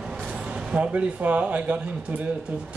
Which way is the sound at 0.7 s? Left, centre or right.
Right.